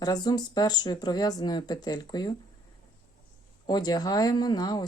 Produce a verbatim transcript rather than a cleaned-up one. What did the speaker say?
Разом з першою пров'язаною петелькою одягаємо на ось.